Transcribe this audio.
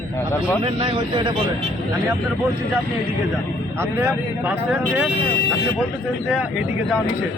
আপনি শুনেন নাই হয়তো, এটা বলেন। আমি আপনার বলছি যে আপনি এদিকে যান, আপনি ভাবছেন যে আপনি বলতেছেন যে এদিকে যাওয়া নিষেধ।